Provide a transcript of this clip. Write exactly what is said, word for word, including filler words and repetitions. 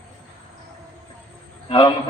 Naroon.